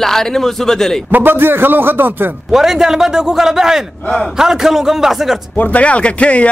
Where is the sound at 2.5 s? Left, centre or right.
Centre.